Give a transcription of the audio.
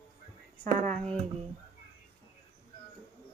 Sarange iki.